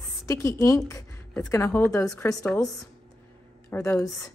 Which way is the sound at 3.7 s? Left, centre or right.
Centre.